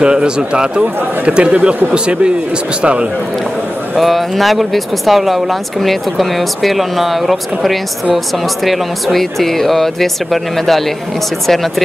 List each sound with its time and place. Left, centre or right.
0.0 s speech: centre
2.8 s speech: right
3.9 s speech: centre